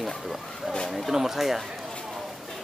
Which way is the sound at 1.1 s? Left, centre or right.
Centre.